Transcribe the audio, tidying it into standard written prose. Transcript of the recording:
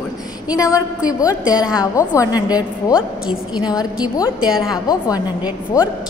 In our keyboard there have a 104 keys. In our keyboard there have a 104 keys.